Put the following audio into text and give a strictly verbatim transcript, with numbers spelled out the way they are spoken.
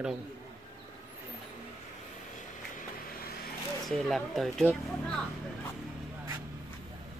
Sẽ làm từ trước.